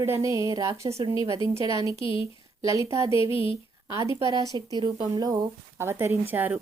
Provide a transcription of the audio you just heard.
అనే రాక్షసుడిని వధించడానికి లలితాదేవి ఆదిపరాశక్తి రూపంలో అవతరించారు.